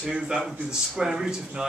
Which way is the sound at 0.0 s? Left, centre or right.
Centre.